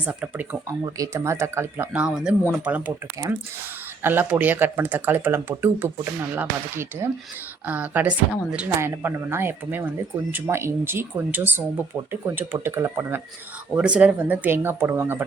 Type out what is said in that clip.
சாப்பிட பிடிக்கும். அவங்களுக்கு ஏற்ற மாதிரி தக்காளி பழம் நான் வந்து 3 பழம் போட்டிருக்கேன். நல்லா பொடியாக கட் பண்ண தக்காளி பழம் போட்டு உப்பு போட்டு நல்லா வதக்கிட்டு, கடைசியாக வந்துட்டு நான் என்ன பண்ணுவேன்னா, எப்போவுமே வந்து கொஞ்சமாக இஞ்சி, கொஞ்சம் சோம்பு போட்டு கொஞ்சம் பொட்டுக்கடலை போடுவேன். ஒரு சிலர் வந்து தேங்காய் போடுவாங்க. பட்.